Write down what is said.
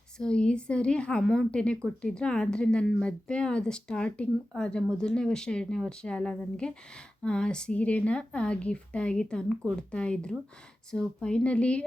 So ಈ ಸರಿ ಅಮೌಂಟೇನೇ ಕೊಟ್ಟಿದ್ದರು. ಆದರೆ ನನ್ನ ಮದುವೆ ಆದ ಸ್ಟಾರ್ಟಿಂಗ್, ಆದರೆ ಮೊದಲನೇ ವರ್ಷ, ಎರಡನೇ ವರ್ಷ ಎಲ್ಲ ನನಗೆ ಸೀರೆನ ಗಿಫ್ಟಾಗಿ ತಂದು ಕೊಡ್ತಾಯಿದ್ರು. So finally.